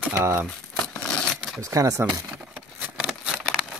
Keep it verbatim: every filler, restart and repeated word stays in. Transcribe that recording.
Um, there's kind of some